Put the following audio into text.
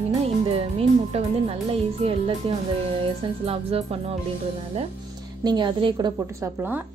இந்த மீன் முட்டை வந்து நல்லா ஈஸியாக எல்லாத்தையும் அந்த எசன்ஸ்லாம் அப்சர்வ் பண்ணும் அப்படின்றதுனால நீங்கள் அதிலே கூட போட்டு சாப்பிட்லாம்.